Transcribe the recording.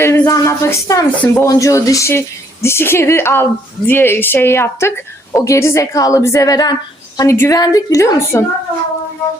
Bize anlatmak ister misin? Boncuğu dişi kedi al diye şey yaptık. O geri zekalı bize veren, hani güvendik biliyor musun?